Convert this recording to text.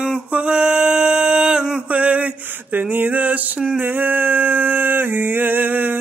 换回对你的思念。